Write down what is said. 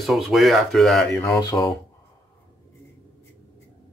So it's way after that, you know, so.